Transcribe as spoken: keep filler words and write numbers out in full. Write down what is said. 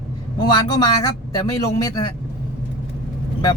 เมื่อวานก็มาครับ แต่ไม่ลงเม็ดนะฮะ แบบ